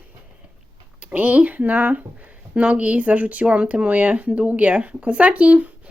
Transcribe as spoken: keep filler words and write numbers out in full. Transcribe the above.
I na nogi zarzuciłam te moje długie kozaki.